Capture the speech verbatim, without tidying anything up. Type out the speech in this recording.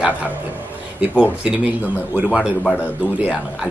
യാഥാർത്ഥ്യം. ഇപ്പോൾ സിനിമയിൽ നിന്ന് ഒരുപാട് ഒരുപാട് ദൂരെയാണ്.